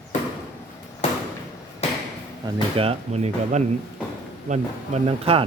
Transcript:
อันนี้ก็มื้อนี้ก็วันอังคาร